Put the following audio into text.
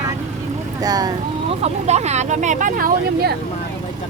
จ้า อ๋อ ของมุกดาหารว่ะแม่ บ้านเฮาเนี่ย มาทำไมกัน